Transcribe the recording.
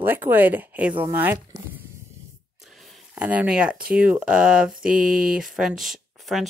liquid hazelnut. And then we got two of the French